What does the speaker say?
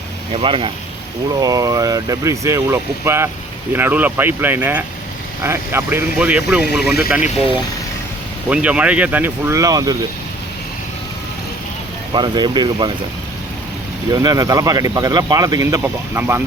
இங்கே பாருங்கள், இவ்வளோ டெப்ரிஸு, இவ்வளோ குப்பை, இது நடுவில் பைப் லைனு. அப்படி இருக்கும்போது எப்படி உங்களுக்கு வந்து தண்ணி போகும்? கொஞ்சம் மழைக்கே தண்ணி ஃபுல்லாக வந்துடுது. பாருங்கள் சார், எப்படி இருக்குது பாருங்கள் சார். இது வந்து அந்த தலப்பாக்கட்டி பக்கத்தில் பாலத்துக்கு இந்த பக்கம் நம்ம அந்த.